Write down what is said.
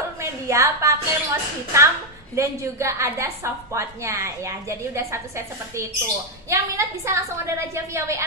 Media pakai mouse hitam dan juga ada softpotnya ya. Jadi udah satu set seperti itu. Yang minat bisa langsung order aja via WA.